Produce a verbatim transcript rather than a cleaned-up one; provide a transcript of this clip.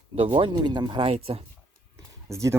Довольний він там грається з дідом.